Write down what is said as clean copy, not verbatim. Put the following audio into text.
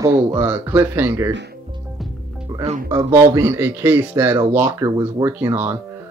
Whole cliffhanger involving a case that Walker was working on.